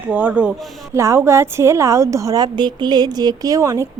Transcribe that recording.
বড়। লাউ গাছে লাউ ধরা দেখলে যে কেউ অনেক।